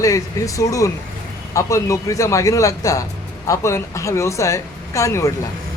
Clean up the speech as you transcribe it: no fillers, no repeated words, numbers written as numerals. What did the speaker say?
हे सोडून आपण नोकरीच्या मागे न लागता आपण हा व्यवसाय का निवडला?